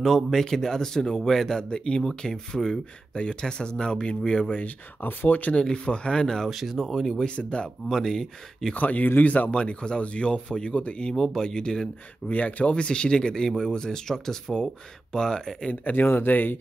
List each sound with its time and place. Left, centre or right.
0.0 s a man's voice: centre
1.6 s a man's voice: left
5.0 s speech: left
5.6 s speech: left
6.5 s speech: centre
7.2 s speech: left
7.9 s a man's voice: centre
8.7 s speech: left
9.5 s speech: left
11.1 s a man's voice: centre
12.3 s a man's voice: left; by 15.7 s centre
15.7 s speech: left
16.3 s speech: left